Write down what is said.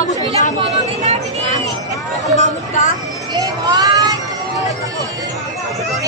Bilang po, okay na, bili. Mamot ka? Okay, 1, 2, 3.